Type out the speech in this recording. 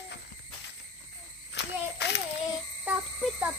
തപ്പി.